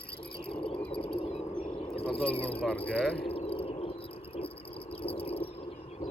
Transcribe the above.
Za dolną wargę.